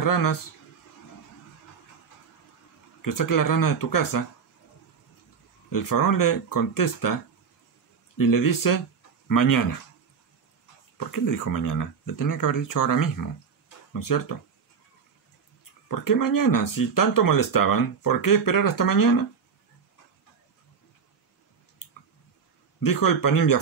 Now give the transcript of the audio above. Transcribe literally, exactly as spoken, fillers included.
Ranas, que saque la rana de tu casa. El faraón le contesta y le dice, mañana. ¿Por qué le dijo mañana? Le tenía que haber dicho ahora mismo, ¿no es cierto? ¿Por qué mañana? Si tanto molestaban, ¿por qué esperar hasta mañana? Dijo el Panim.